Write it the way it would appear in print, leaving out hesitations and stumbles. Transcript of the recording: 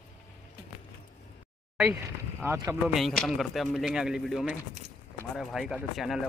भाई आज का ब्लॉग यहीं ख़त्म करते हैं, अब मिलेंगे अगली वीडियो में। तुम्हारे भाई का जो चैनल है।